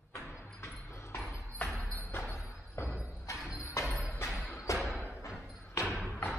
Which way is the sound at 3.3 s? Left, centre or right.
Centre.